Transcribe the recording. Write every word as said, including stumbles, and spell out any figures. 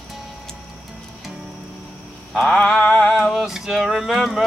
I will still remember.